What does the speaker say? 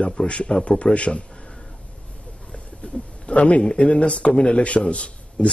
Appropriation. I mean, in the next coming elections, the